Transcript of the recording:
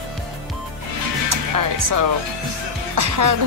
Alright, so I had